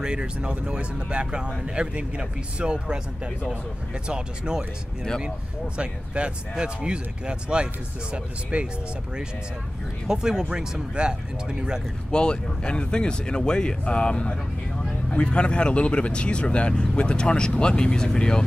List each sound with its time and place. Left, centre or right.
0.0 s speech: right
4.1 s speech: right
5.8 s speech: right
10.0 s speech: centre
12.1 s speech: left